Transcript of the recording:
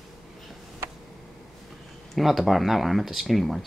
Not the bottom of that one, I meant the skinny one.